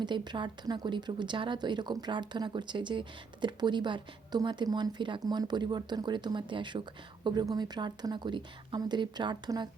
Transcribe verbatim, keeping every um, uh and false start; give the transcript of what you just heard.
তাই প্রার্থনা করি প্রভু, যারা তো এরকম প্রার্থনা করছে যে তাদের পরিবার তোমাতে মন ফিরাক, মন পরিবর্তন করে তোমাতে আসুক, ও প্রভু আমি প্রার্থনা করি আমাদের এই প্রার্থনা।